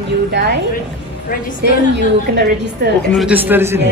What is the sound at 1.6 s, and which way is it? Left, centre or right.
A woman's voice, right.